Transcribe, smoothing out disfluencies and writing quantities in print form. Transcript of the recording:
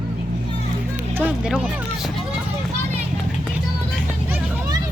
좀 내려가 보겠습니다.